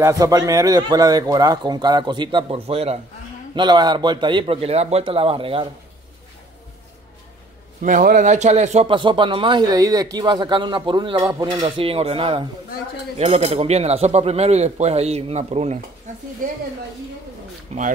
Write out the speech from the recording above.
La sopa primero y después la decorás con cada cosita por fuera. Ajá. No la vas a dar vuelta ahí porque le das vuelta la vas a regar. Mejor andar echarle sopa, sopa nomás y de ahí de aquí vas sacando una por una y la vas poniendo así bien ordenada. Es lo que te conviene, la sopa primero y después ahí una por una. Así déjelo allí, déjelo.